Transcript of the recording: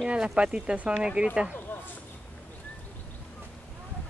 Mira, las patitas son negritas.